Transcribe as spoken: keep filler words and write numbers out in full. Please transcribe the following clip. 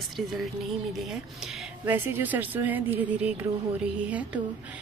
Result नहीं मिले हैं। वैसे जो सरसों हैं धीरे धीरे ग्रो हो रही है, तो।